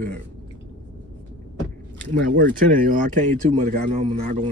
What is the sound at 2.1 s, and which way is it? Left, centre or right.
Speech, right.